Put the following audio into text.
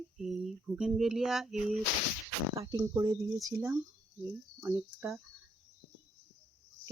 এই বুগেনভেলিয়া এর কাটিং করে দিয়েছিলাম, এই অনেকটা।